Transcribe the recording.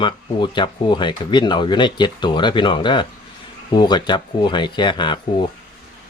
มักปูจับคู่ให้ก็วิ่นเอาอยู่ในเจ็ดตัวเด้อพี่น้องเด้อ ปูก็จับคู่ให้แค่หาคู่